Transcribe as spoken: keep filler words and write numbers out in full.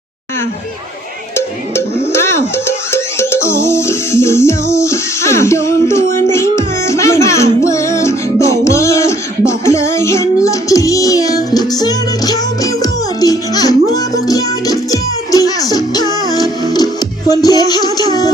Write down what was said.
อ้าว โอ้ no no ไปโดนตัวไหนมา มาค่ะ เล่นเวอร์บอกเวอร์บอกเลยเห็นแล้วเพลียลูกเสือนะเขาไม่รู้ดีถ้ามัวพวกยาก็แย่ดีสภาพ คุณทิพย์ อย่าหาท